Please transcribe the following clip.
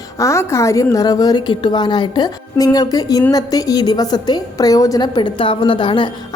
ആ കാര്യം നിറവേറി കിട്ടുവാനായിട്ട് നിങ്ങൾക്ക് ഇന്നത്തെ ഈ ദിവസത്തെ പ്രയോജനപ്പെടുത്താവുന്നതാണ്.